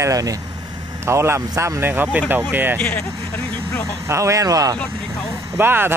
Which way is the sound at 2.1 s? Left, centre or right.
Right.